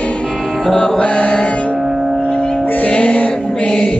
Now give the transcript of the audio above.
Away. Give me.